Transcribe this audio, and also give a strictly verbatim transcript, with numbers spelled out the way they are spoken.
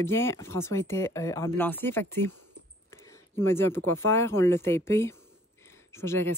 Bien, François était euh, ambulancier, fait que tu sais, il m'a dit un peu quoi faire, on l'a tapé. Je vais gérer.